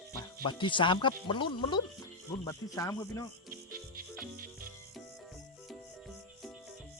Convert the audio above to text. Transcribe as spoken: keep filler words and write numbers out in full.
มาบัตรที่สามครับมาลุ้นมาลุ้นลุ้นบัตรที่สามครับพี่น้อง